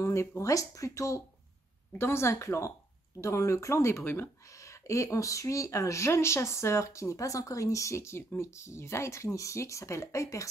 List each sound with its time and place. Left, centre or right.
0.0 s speech: left
4.6 s speech: left